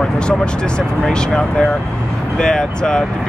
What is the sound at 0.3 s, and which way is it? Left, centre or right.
Speech, centre.